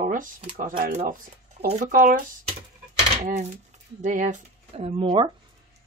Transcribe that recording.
Colors, because I loved all the colors, and they have more.